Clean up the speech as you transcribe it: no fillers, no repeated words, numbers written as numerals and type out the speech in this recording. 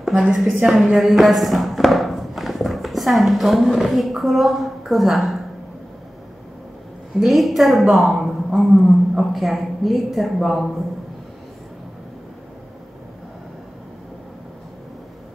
Una descrizione migliore di questa. Sento un piccolo, cos'è? Glitter bomb. Ok, glitter bomb.